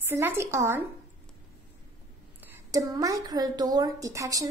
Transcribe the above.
Select it on. The microdoor detection